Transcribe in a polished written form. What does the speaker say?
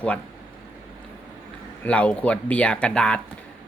ขวดเหล้าขวดเบียร์กระดาษ